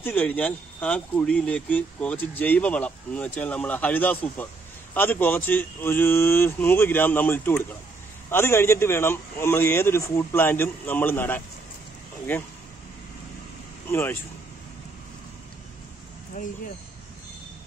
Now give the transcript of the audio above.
കഴിഞ്ഞാൽ ആ കുഴിയിലേക്ക് കുറച്ച് ജൈവവളം എന്ന് വെച്ചാൽ നമ്മൾ ഹരിത സൂപ്പർ, അത് കുറച്ച് ഒരു 100 ഗ്രാം നമ്മൾ ഇട്ട് കൊടുക്കണം. അത് കഴിഞ്ഞിട്ട് വേണം നമ്മൾ ഏതൊരു ഫ്രൂട്ട് പ്ലാന്റും നമ്മൾ നടാൻ. ഓക്കെ, ഇനി വായിച്ചു.